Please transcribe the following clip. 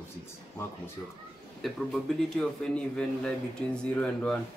6. Mark Musyoka. The probability of any event lie between 0 and 1.